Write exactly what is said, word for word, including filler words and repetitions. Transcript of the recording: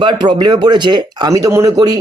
এবার প্রবলেমে পড়েছে আমি তো মনে করি।